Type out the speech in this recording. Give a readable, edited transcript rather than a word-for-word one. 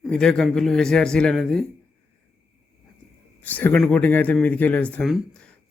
ఇదే కంపెనీలో ఏసీఆర్సీలు అనేది సెకండ్ కోటింగ్ అయితే మీదికి వేస్తాం.